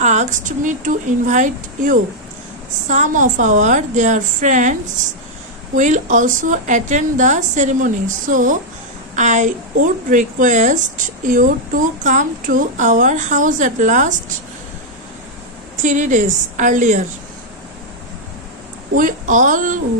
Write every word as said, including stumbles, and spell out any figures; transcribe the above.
Asked me to invite you. Some of our their friends will also attend the ceremony. So I would request you to come to our house at least three days earlier. We all.